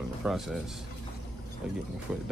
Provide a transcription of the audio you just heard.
In the process of getting the foot.